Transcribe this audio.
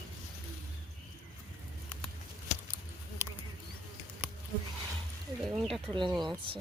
বেগুনটা তুলে নিয়েছি।